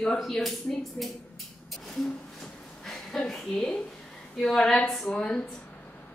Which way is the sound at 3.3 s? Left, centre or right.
Centre.